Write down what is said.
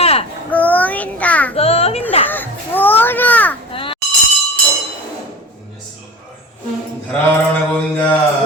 Govinda Govinda. Phone. ధరారమణ Govinda.